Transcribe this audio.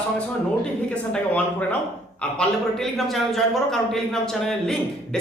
সঙ্গে সঙ্গে নোটিফিকেশনটাকে অন করে নাও, আর পারলে পরে Telegram channel join করো, কারণ টেলিগ্রাম চ্যানেলের লিঙ্ক।